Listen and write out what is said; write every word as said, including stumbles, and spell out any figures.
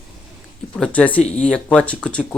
ఇప్పుడు వచ్చేసి ఈ ఎక్కువ చిక్కు చిక్కు.